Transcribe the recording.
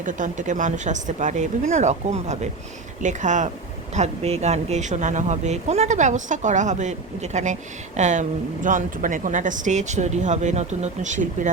নিকেতন থেকে মানুষ আসতে পারে, বিভিন্ন রকমভাবে লেখা থাকবে, গান গেয়ে শোনানো হবে, কোনো একটা ব্যবস্থা করা হবে যেখানে যন্ত্র মানে কোনো একটা স্টেজ তৈরি হবে, নতুন নতুন শিল্পীরা।